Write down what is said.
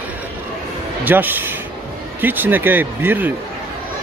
Жаш кичинекей бир.